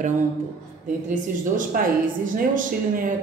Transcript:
Pronto. Dentre esses dois países, nem o Chile nem o